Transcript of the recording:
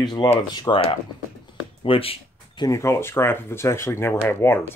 Use a lot of the scrap, which, can you call it scrap if it's actually never had water?